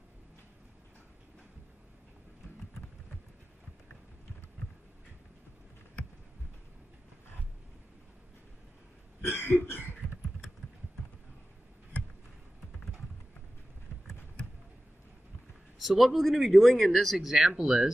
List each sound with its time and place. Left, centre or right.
9.2 s cough: left
9.7 s a sound: left
15.8 s speech: centre